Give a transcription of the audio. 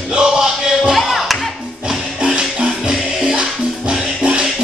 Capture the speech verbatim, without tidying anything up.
Lo va a quemar.